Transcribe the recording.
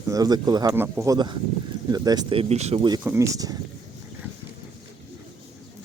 Завжди, коли гарна погода, людей стає більше в будь-якому місті.